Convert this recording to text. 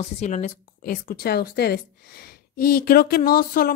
No sé si lo han escuchado ustedes. Y creo que no solo